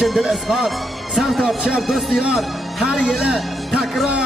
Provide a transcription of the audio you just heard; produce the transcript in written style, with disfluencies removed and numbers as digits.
Dil izhor, saf tortishar do'st yor, har yili takror.